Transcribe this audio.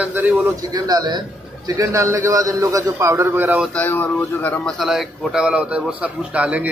अंदर ही वो लोग चिकन डाले हैं। चिकन डालने के बाद इन लोग का जो पाउडर वगैरह होता है और वो जो गरम मसाला एक गोटा वाला होता है वो सब कुछ डालेंगे।